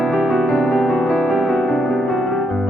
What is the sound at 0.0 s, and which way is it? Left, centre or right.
Music, centre.